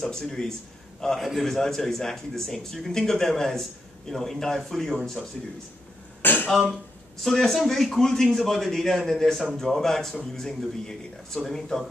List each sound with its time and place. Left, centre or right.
0.0 s a man's voice: centre
6.2 s throat clearing: left
7.2 s a man's voice: centre